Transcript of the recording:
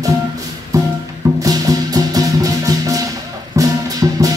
(no speech)